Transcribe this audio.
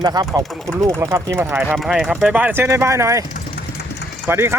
นะครับ ขอบคุณคุณลูกนะครับที่มาถ่ายทำให้ครับบ๊ายบายเซนบ๊ายบายหน่อย สวัสดีครับ